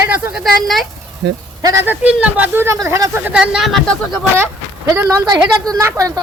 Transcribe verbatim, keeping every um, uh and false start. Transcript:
এটা চোখে দেন নাই, সেটা যে তিন নম্বর দুই নম্বর সেটা চোখে দেন নাই, আমারটা চোখে পড়ে। সেটা নন যায়, সেটা তো না করেন।